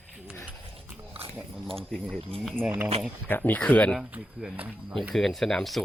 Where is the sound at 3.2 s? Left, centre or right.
Left.